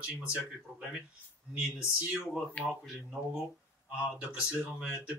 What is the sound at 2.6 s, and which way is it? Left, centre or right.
Speech, centre.